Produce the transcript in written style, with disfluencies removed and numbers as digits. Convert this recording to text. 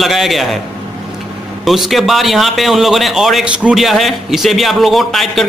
लगाया गया है। तो उसके बाद यहाँ पे उन लोगों ने और एक स्क्रू दिया है, इसे भी आप लोगों को टाइट करके।